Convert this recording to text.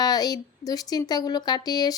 এই দুশ্চিন্তাগুলো কাটিয়ে।